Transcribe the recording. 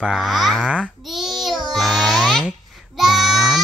Di like dan.